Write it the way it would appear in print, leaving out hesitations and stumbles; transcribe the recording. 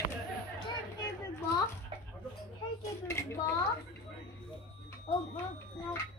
Can I give you ball? Can I give you ball? Oh, no, no.